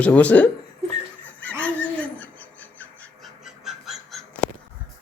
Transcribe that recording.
বসে বসে।